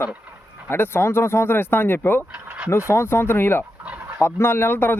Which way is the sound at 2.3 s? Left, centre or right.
Right.